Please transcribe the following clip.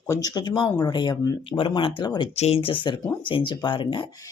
கொஞ்சம் கொஞ்சமாக உங்களுடைய வருமானத்தில் ஒரு சேஞ்சஸ் இருக்கும். செஞ்சு பாருங்கள்.